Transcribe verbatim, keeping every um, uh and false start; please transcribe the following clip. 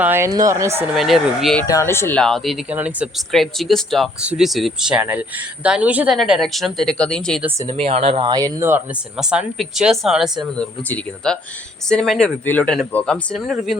എന്ന് പറഞ്ഞ സിനിമേന്റെ റിവ്യൂ ആയിട്ടാണ്. ആദ്യമായിരിക്കാനാണെങ്കിൽ സബ്സ്ക്രൈബ് ചെയ്യുക സ്റ്റോക്സ് യൂട്യൂബ് ചാനൽ. ധനുഷ് തന്നെ ഡയറക്ഷനും തിരക്കഥയും ചെയ്ത സിനിമയാണ് റായൻ എന്ന് പറഞ്ഞ cinema. Sun pictures ആണ് സിനിമ നിർമ്മിച്ചിരിക്കുന്നത്. സിനിമേന്റെ റിവ്യൂയിലോട്ട് തന്നെ പോകാം. സിനിമേന്റെ റിവ്യൂ.